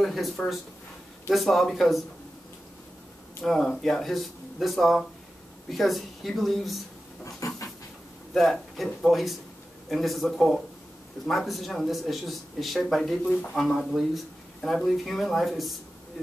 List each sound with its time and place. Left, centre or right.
0.0 s speech: centre
3.4 s speech: centre
7.2 s pant: left
8.3 s speech: centre
13.2 s speech: centre
13.6 s speech: centre